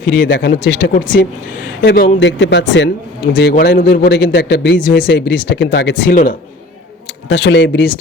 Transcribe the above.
ফিরিয়ে দেখানোর চেষ্টা করছি। এবং দেখতে পাচ্ছেন যে গড়াই নদীর উপরে কিন্তু একটা ব্রিজ হয়েছে, এই ব্রিজটা কিন্তু আগে ছিল না। আসলে এই ব্রিজটা